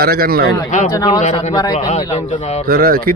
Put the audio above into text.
धारकांना लावलं. त्यांच्या नावावर सातबारा आहे, त्यांनी लावला. त्यांच्या नावावर. तर किती?